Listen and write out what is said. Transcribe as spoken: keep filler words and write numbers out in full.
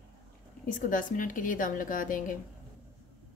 इसको दस मिनट के लिए दम लगा देंगे।